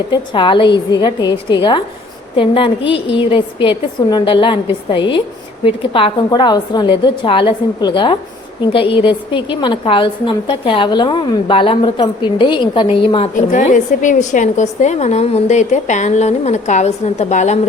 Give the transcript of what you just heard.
అయితే చాలా ఈజీగా టేస్టీగా తినడానికి ఈ రెసిపీ అయితే సున్నుండల్లా అనిపిస్తాయి. వీటికి పాకం కూడా అవసరం లేదు, చాలా సింపుల్గా. ఇంకా ఈ రెసిపీకి మనకు కావాల్సినంత కేవలం బాలామృతం పిండి ఇంకా నెయ్యి మాత్రమే. ఇంకా రెసిపీ విషయానికి వస్తే మనం ముందైతే ప్యాన్లోని మనకు కావాల్సినంత బాలామృతం